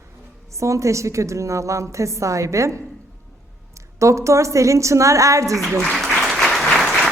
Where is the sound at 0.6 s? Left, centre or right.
Right.